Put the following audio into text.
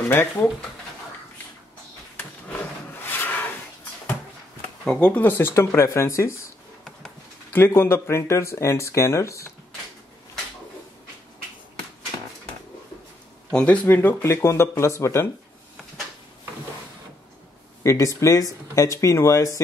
MacBook. Now go to the system preferences, click on the printers and scanners. On this window, click on the plus button. It displays HP Invoice.